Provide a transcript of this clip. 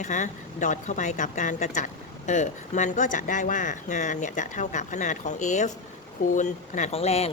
คะ dot เข้าไปกับการกระจัด เออ มันก็จะได้ว่างานเนี่ยจะเท่ากับขนาดของ F คูณขนาดของแรง